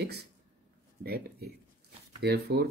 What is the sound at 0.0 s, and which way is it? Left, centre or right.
Speech, right.